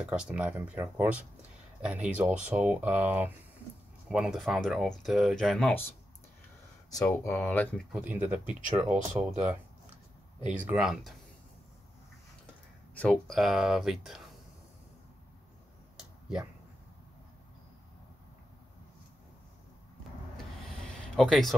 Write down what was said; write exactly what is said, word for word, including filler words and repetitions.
The custom knife maker, of course, and he's also uh, one of the founder of the Giant Mouse. So uh, let me put into the picture also the Ace Grant. So uh, with yeah. Okay, so.